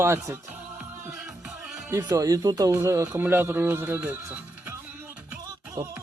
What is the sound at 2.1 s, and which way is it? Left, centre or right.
Speech, right.